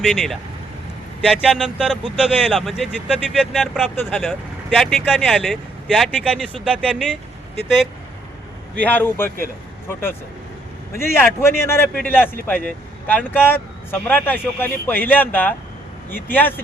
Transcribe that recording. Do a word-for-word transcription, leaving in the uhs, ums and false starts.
लुंबिनीला, त्याच्यानंतर बुद्धगयेला, म्हणजे जिथं दिव्यज्ञान प्राप्त झालं त्या ठिकाणी आले. त्या ठिकाणी सुद्धा त्यांनी तिथे एक विहार उभं केलं छोटंसं. म्हणजे ही आठवण येणाऱ्या पिढीला असली पाहिजे, कारण का सम्राट अशोकाने पहिल्यांदा इतिहास.